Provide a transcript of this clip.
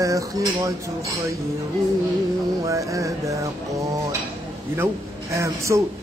خير وأبقى. You know, so.